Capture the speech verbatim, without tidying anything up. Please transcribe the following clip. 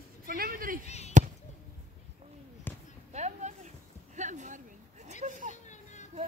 Voor nummer drie. We hebben Marvin.